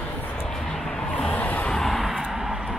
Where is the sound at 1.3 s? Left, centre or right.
Left.